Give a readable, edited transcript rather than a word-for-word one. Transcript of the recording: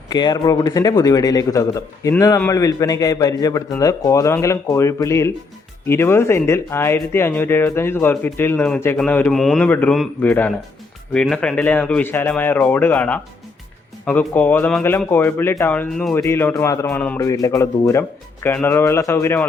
KR പ്രോപ്പർട്ടീസിന്റെ പുതിയ വീഡിയോയിലേക്ക് സ്വാഗതം. ഇന്ന് നമ്മൾ വിൽപ്പനയ്ക്കായി പരിചയപ്പെടുത്തുന്നത് കോതമംഗലം കോഴിപ്പള്ളിയിൽ 20 സെൻറ്റിൽ 1575 സ്ക്വയർ ഫീറ്റിൽ നിർമ്മിച്ചേക്കുന്ന ഒരു 3 ബെഡ്റൂം വീടാണ്. വീടിന്റെ ഫ്രണ്ടിലെ നമുക്ക് വിശാലമായ റോഡ് കാണാം. നമുക്ക് കോതമംഗലം കോഴിപ്പള്ളി ടൗണിൽ നിന്ന് 1 കിലോമീറ്റർ മാത്രമാണ് നമ്മുടെ വീട്ടിലേക്കുള്ള ദൂരം. കിണർ വെള്ള സൗകര്യമുള്ള.